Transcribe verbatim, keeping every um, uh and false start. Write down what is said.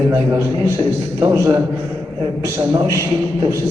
Najważniejsze jest to, że przenosi te wszystkie.